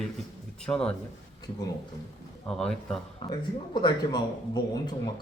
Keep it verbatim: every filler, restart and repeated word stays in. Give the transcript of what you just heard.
이렇게, 이렇게 튀어나왔냐? 기분은 어떠냐? 아, 망했다. 아니, 생각보다 이렇게 막 뭐 엄청 막.